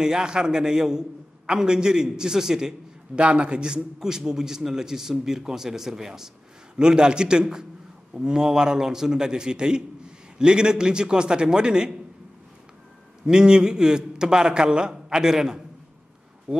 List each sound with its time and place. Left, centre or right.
0.0 s a man's voice: centre
13.2 s a man's voice: centre